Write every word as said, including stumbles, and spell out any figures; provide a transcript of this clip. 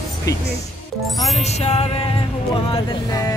Peace. هذا الشارع هو هذا.